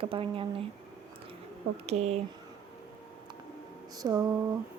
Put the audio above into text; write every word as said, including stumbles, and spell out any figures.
പറഞ്ഞു തന്നെ. Okay, so.